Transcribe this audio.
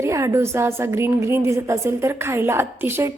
हा डोसा असा green green दिसत असेल तर खायला अतिशय.